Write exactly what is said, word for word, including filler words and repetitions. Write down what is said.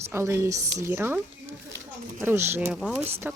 Але є сіра, рожева ось така.